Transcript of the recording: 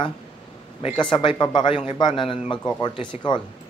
May kasabay pa ba kayong iba na magko-courtesy call?